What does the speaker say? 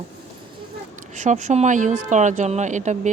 সব সময় ইউজ করার জন্য এটা।